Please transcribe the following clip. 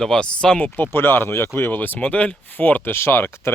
До вас саму популярну, як виявилось, модель Forte Shark.